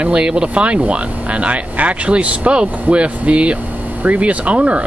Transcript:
Finally able to find one, and I actually spoke with the previous owner.